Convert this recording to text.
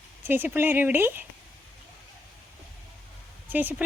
ചേച്ചി പിള്ളേരെവിടെ? ചേച്ചി.